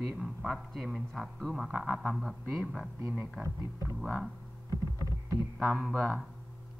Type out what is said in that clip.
B 4, C min 1, maka A tambah B berarti negatif 2 ditambah.